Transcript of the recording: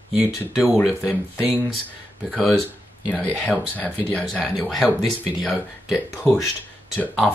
you to do all of them things, because you know it helps our videos out and it will help this video get pushed to